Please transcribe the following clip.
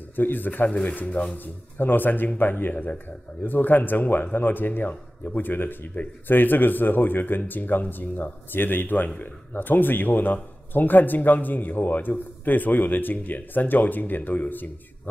就一直看这个《金刚经》，看到三更半夜还在看，有时候看整晚，看到天亮也不觉得疲惫。所以这个是后学跟《金刚经》啊结的一段缘。那从此以后呢，从看《金刚经》以后啊，就对所有的经典、三教经典都有兴趣。